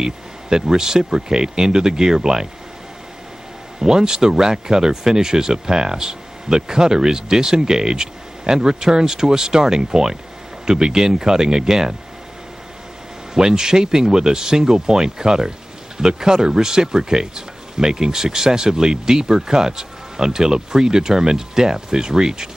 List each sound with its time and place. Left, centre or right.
0.0 s speech: right
3.8 s speech: right
13.3 s speech: right